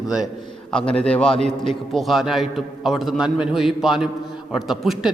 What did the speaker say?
അങ്ങനെ ദേവാലയത്തിലേക്ക് പോകാനായിട്ടും അവിടുത്തെ നന്മ അനുഭവിപ്പാനും അവിടുത്തെ പുഷ്ടി.